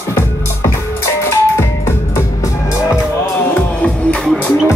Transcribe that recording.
(no speech)